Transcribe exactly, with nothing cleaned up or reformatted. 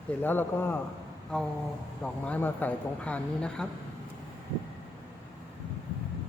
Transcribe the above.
เสร็จแล้วเราก็เอาดอกไม้มาใส่ตรงพานนี้นะครับ